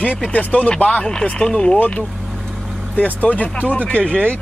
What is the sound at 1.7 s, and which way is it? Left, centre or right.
Speech, left.